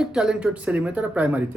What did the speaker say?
Talented ছেলে মেয়ে তারা প্রাইমারিতে।